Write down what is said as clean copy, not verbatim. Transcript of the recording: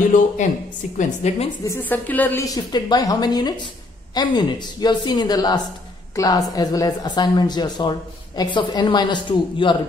Modulo n sequence. That means this is circularly shifted by how many units? M units. You have seen in the last class as well as assignments you have solved. X of n minus 2, you are